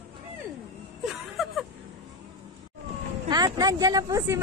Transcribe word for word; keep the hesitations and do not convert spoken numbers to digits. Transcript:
At nandyan na po si